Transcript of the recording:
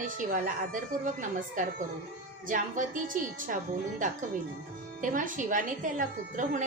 शिवाला आदरपूर्वक नमस्कार करून जांबवतीची इच्छा बोलून दाखविली. तेव्हा शिवाने त्याला पुत्र होण्या.